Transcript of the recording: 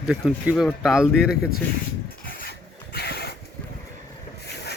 দেখুন কীভাবে টাল দিয়ে রেখেছে।